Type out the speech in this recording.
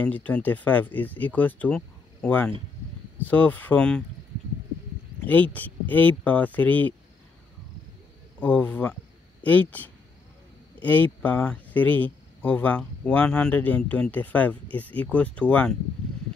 25 is equals to 1. So from 8a power 3 over 8a power 3 over 125 is equals to 1.